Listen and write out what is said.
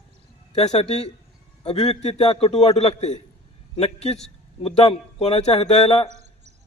त्यासाठी अभिव्यक्ती त्या कटू वाटू लागते. नक्कीच मुद्दाम कोणाच्या हृदयाला.